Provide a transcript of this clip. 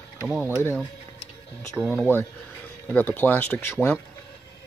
Come on, lay down. Wants to run away. I got the plastic shrimp.